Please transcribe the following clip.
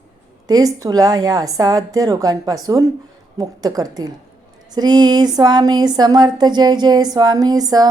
तेच तुला ह्या असाध्य रोगांपासून मुक्त करतील. श्री स्वामी समर्थ. जय जय स्वामी.